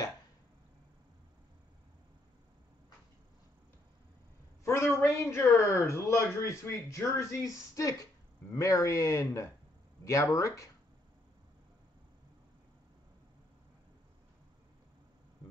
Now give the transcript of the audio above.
For the Rangers, Luxury Suite Jersey Stick, Marian Gaborik.